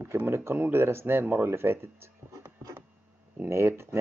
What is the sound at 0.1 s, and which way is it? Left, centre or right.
Speech, right.